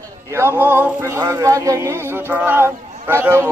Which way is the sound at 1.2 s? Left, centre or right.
Right.